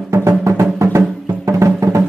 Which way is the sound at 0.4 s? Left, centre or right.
Right.